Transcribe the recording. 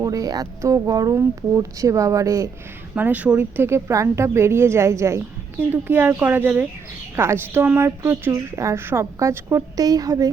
এত গরম পড়ছে বাবারে, মানে শরীর থেকে প্রাণটা বেরিয়ে যায় যায়। কিন্তু কি আর করা যাবে, কাজ তো আমার প্রচুর, আর সব কাজ করতেই হবে।